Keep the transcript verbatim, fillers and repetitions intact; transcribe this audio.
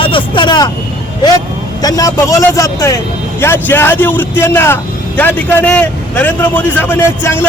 असताना एक त्यांना बघवलं जात नाही. या जिहादी वृत्तींना त्या ठिकाणी नरेंद्र मोदी साहेबांनी एक चांगलं.